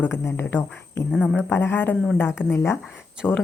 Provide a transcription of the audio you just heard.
കൊടുക്കുന്നുണ്ട് കേട്ടോ. ഇന്ന് നമ്മൾ പലഹാരമൊന്നും ഉണ്ടാക്കുന്നില്ല, ചോറും.